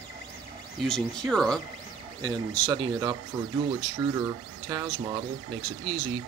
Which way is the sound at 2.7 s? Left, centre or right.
Centre.